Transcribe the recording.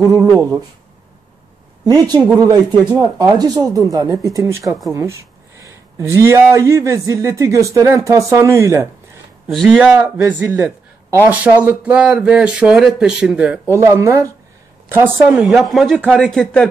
Gururlu olur. Ne için gurura ihtiyacı var? Aciz olduğundan, hep itilmiş kakılmış. Riyayı ve zilleti gösteren tasannu ile, riya ve zillet, aşağılıklar ve şöhret peşinde olanlar tasannu, yapmacık hareketler.